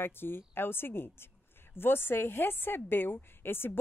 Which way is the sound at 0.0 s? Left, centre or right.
Left.